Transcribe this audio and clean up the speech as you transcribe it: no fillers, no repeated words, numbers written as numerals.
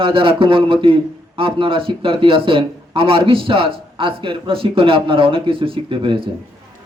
যারা কোমলমতি আপনারা শিক্ষার্থী আছেন, আমার বিশ্বাস আজকের প্রশিক্ষণে আপনারা অনেক কিছু শিখতে পেরেছেন।